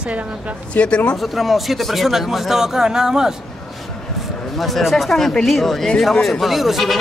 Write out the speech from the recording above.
Eran acá. ¿Siete nomás? Nosotros éramos 7 personas que hemos estado acá, nada más. O sea, están en peligro. Estamos en peligro. Si